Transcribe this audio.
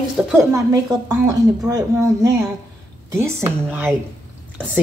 I used to put my makeup on in the break room. Now, this seems like, see.